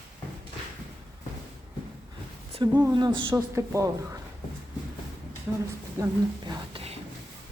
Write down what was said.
Це був у нас шостий поверх. Зараз підемо на п'ятий.